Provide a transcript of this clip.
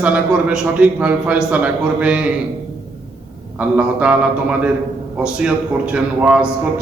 করবে, সঠিকভাবে ফয়সালা করবে। আল্লাহ তাআলা তোমাদের ওসিয়ত করছেন, ওয়াজ করছেন।